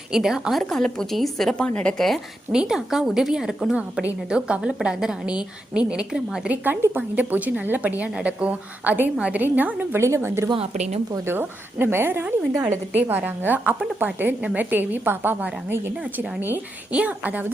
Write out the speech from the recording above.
இந்த 6 கால பூஜையும் சிறப்பாக நடக்க நீ அக்கா உதவியாக இருக்கணும் அப்படின்னதோ, கவலைப்படாத ராணி, நீ நினைக்கிற மாதிரி கண்டிப்பாக இந்த பூஜை நல்லபடியாக நடக்கும், அதே மாதிரி நானும் வெளியில் வந்துடுவோம் அப்படின்னும் போதும் நம்ம ராணி வந்து அழுதுகிட்டே வராங்க. அப்படின்னு பார்த்து நம்ம தேவி பாப்பா வராங்க. என்ன ஆச்சு ராணி, ஏன் அதாவது